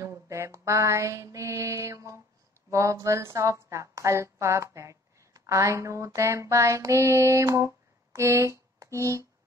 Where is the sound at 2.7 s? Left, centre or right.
Right.